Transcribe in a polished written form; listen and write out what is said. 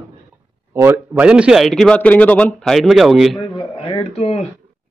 और भाईजान इसकी हाइट की बात करेंगे तो अपन हाइट में क्या होंगी? हाइट तो।